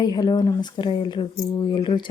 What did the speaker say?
Hello, ನಮಸ್ಕಾರ ಎಲ್ರಿಗೂ. ಎಲ್ಲರೂ.